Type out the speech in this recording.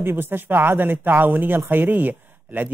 بمستشفى عدن التعاوني الخيري الذي.